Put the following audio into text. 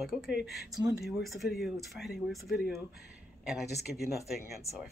Like, okay, it's Monday, where's the video? It's Friday, where's the video? And I just give you nothing, and so I